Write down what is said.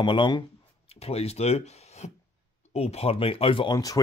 Come along, please do. Oh, pardon me, over on Twitch.